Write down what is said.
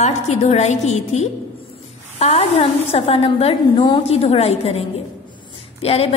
8 की दोहराई की थी। आज हम सफ़ा नंबर 9 की दोहराई करेंगे। प्यारे।